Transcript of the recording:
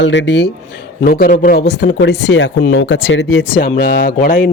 Already নৌকার ওপর অবস্থান করেছি, এখন নৌকা ছেড়ে দিয়েছে। আমরা গড়াই।